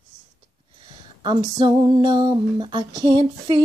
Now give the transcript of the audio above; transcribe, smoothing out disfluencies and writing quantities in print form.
I'm so numb I can't feel.